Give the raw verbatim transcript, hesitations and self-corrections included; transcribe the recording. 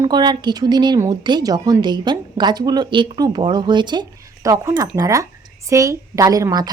করার কিছুদিনের মধ্যে যখন দেখবেন গাছগুলো একটু বড় হয়েছে, তখন আপনারা সেই ডালের মাথা।